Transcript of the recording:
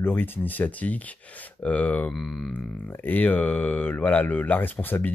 Le rite initiatique et voilà la responsabilité.